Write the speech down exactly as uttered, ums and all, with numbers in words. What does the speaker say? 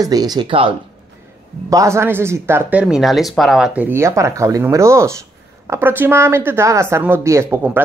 De ese cable. Vas a necesitar terminales para batería para cable número dos. Aproximadamente te va a gastar unos diez por comprar.